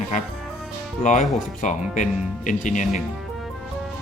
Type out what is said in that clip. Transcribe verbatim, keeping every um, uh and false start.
นะครับ ร้อยหกสิบสอง เป็น Engineer หนึ่ง